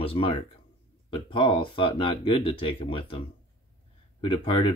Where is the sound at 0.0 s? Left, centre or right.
Left.